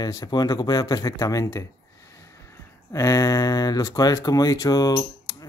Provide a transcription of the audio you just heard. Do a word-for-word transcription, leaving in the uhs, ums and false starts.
Se pueden recuperar perfectamente. Eh, los cuales, como he dicho,